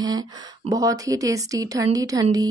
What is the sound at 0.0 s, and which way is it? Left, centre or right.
A woman's voice, centre.